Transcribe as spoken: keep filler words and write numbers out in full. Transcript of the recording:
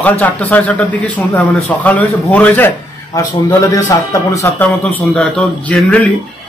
সকাল চারটা সাড়ে চারটার দিকে সন্ধ্যা, মানে সকাল হয়েছে, ভোর হয়ে যায়, আর সন্ধ্যাবেলা দিকে সাতটা পৌনে সাতটার মতন সন্ধ্যা হয়। তো জেনারেলি।